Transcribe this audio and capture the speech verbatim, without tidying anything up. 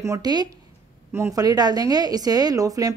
मुट्ठी मूंगफली डाल देंगे। इसे लो फ्लेम।